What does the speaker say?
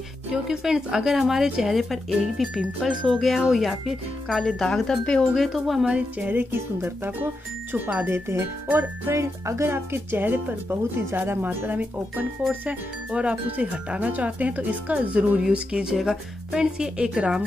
क्योंकि फ्रेंड्स अगर हमारे चेहरे पर एक भी पिंपल्स हो गया हो या फिर काले दाग धब्बे हो गए तो वो हमारे चेहरे की सुंदरता को छुपा देते हैं। और फ्रेंड्स अगर आपके चेहरे पर बहुत ही ज़्यादा मात्रा में ओपन पोर्स है और आप उसे हटाना चाहते हैं तो इसका ज़रूर यूज़ कीजिएगा। फ्रेंड्स ये एक राम